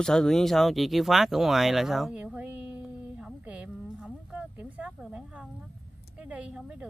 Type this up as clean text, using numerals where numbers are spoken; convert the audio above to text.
Sợ tự nhiên sao chị kêu phát ở ngoài là sao? Nhiều khi không kìm, không có kiểm soát được bản thân á, cái đi không biết đường.